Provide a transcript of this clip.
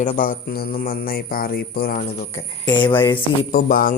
ഭാഗത്തു നിന്നും വന്ന ഇപ്പോൾ അറിയിപ്പുകളാണ് ഇതൊക്കെ. KYC ഇപ്പോൾ ബാങ്ക്.